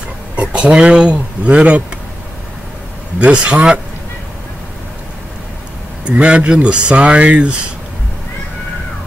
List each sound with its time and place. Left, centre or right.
0.4 s speech: centre
3.2 s speech: right
6.0 s speech: centre